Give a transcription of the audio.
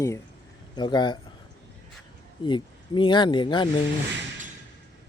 แล้วก็ อีกมีงานอีกงานหนึ่ง